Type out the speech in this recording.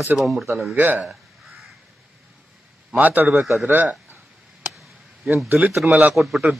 ಆಸೆ ಬಂದ್ಬಿಡ್ತಾ ನಿಮ್ಗೆ? ಮಾತಾಡ್ಬೇಕಾದ್ರೆ ಏನ್ ದಲಿತರ ಮೇಲೆ ಹಾಕೊಟ್ಬಿಟ್ರೆ.